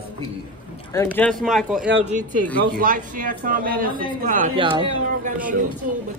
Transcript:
And Just Michael LGT. Go like, share, comment, and subscribe, y'all. I don't got no YouTube, but